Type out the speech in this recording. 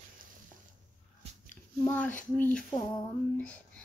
Mars reforms.